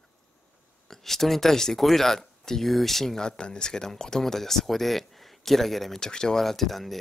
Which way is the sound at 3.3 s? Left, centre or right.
Centre.